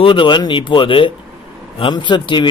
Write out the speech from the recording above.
தூதுவன் இப்போது அம்சத்தீவில்.